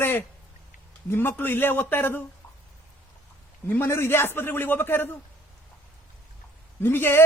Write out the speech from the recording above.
ನಿಮ್ಮ ಮಕ್ಕಳು ಇಲ್ಲೇ ಓದ್ತಾ ಇರೋದು, ನಿಮ್ಮನೆಯವರು ಇದೇ ಆಸ್ಪತ್ರೆಗಳಿಗೆ ಹೋಗ್ಬೇಕಾ ಇರೋದು. ನಿಮಗೆ.